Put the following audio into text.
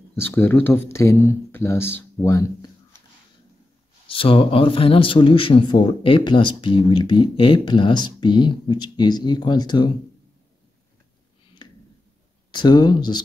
Square root of 10 plus 1. So our final solution for a plus b will be a plus b, which is equal to 2 the